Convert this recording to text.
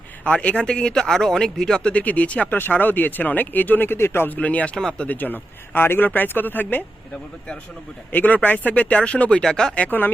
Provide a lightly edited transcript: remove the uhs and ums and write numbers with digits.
আর এখান থেকে কিন্তু আরও অনেক ভিডিও আপনাদেরকে দিয়েছি, আপনারা সারাও দিয়েছেন অনেক, এই জন্য কিন্তু এই টপসগুলো নিয়ে আসলাম আপনাদের জন্য। আর এগুলোর প্রাইস কত থাকবে? এটা বলবে 1390 টাকা। এগুলোর প্রাইস থাকবে 1390 টাকা। এখন আমি